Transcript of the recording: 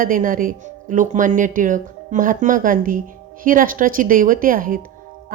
देणारे लोकमान्य टिळक, महात्मा गांधी ही राष्ट्राची दैवते आहेत.